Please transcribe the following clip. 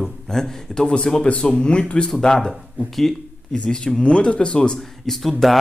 Né? Então você é uma pessoa muito estudada, o que existe muitas pessoas estudadas.